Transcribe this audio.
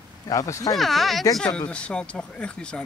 Ja, waarschijnlijk. Ja, ik denk dat het... Er zal toch echt iets aan.